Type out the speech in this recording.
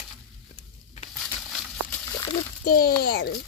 Lip tint.